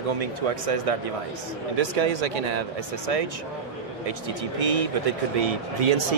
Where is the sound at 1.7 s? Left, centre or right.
Right.